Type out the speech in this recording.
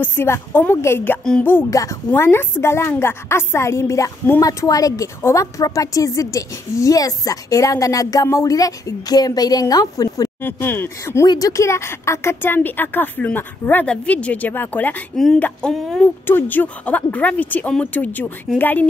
Kusiba omugaiga Mbuga wanasigala nga asalimbira mu matwale ge oba properties de. Yes, era nga nagamawulire gembeire nga nfuna. Mwijukira akatambi akafuluma, rather video gye bakola nga Omutujju oba Gravity Omutujju ng'ali.